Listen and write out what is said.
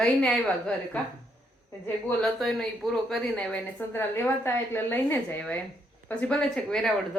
લઈને આવ્યા ઘરે કા, જે ગોલ હતો એનો એ પૂરો કરીને આવ્યા. એને સંતરા લેવાતા એટલે લઈને જ આવ્યા એમ. પછી ભલે છે કે વેરાવળ.